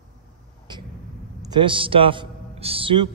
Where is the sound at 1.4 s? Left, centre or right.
Centre.